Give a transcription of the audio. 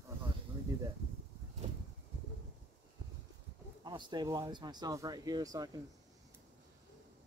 Let me do that. I'm gonna stabilize myself right here so I can.